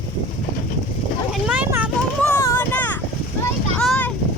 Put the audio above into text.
เห็นไหมหมาโมโม่น่ะโอ้ย